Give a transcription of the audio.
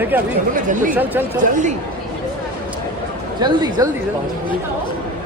क्या अभी? चलो ना जल्दी, चल चल चल जल्दी जल्दी जल्दी जल्दी।